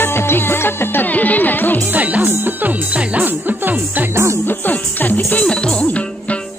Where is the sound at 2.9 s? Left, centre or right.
Right.